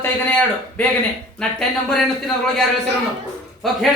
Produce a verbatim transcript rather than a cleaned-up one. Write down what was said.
ಐದನೇ ಎರಡು ಬೇಗನೆ. ನಾ ಟೆನ್ ನಂಬರ್ ಎಣಿಸ್ತೀನಿ, ಅದ್ರೊಳಗೆ ಯಾರು ಹೇಳ್ತೀರ? ಓಕೆ, ಹೇಳಿ.